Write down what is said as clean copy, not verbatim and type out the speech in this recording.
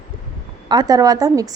ఆ తర్వాత మిక్సీ.